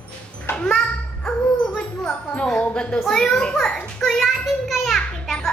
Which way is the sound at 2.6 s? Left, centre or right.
Centre.